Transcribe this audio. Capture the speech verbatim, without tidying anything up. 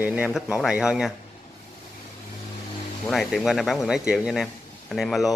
Anh em thích mẫu này hơn nha. Mẫu này tiệm anh em bán mười mấy triệu nha anh em. Anh em alo.